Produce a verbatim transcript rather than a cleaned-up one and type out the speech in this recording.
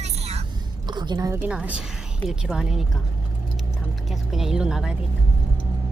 거기나 여기나 일 킬로미터 안에니까 다음부터 계속 그냥 일로 나가야 되겠다.